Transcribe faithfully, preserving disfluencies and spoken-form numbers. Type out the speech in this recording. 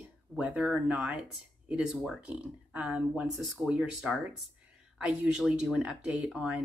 Whether or not it is working. Um, once the school year starts, I usually do an update on